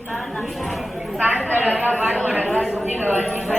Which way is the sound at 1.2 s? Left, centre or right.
Right.